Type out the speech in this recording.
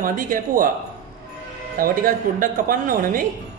මදි කැපුවා. තව ටිකක් පොඩ්ඩක් කපන්න ඕන මේ.